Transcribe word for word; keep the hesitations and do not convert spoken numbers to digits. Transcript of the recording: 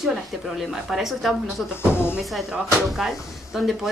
A este problema. Para eso estamos nosotros como mesa de trabajo local, donde podemos